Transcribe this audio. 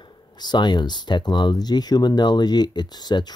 Science, technology, human knowledge, etc.